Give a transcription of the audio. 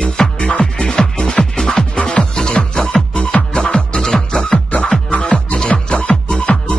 (no speech)